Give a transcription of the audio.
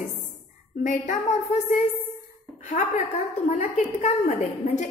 Metamorphosis हा प्रकार तुम्हाला कीटकांमध्ये म्हणजे